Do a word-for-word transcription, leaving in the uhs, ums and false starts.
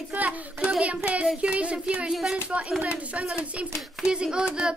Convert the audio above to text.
Colombian players, curious and furious, Spanish for England, destroying all the teams, confusing all the.